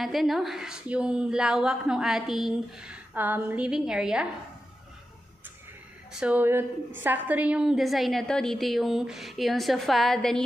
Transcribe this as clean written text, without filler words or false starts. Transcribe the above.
Natin, no? Yung lawak ng ating living area. So, sakto rin yung design na to. Dito yung sofa. Then,